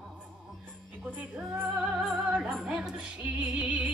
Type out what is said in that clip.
Du côté de la mer de Chine.